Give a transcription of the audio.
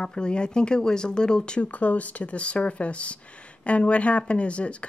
Properly. I think it was a little too close to the surface, and what happened is it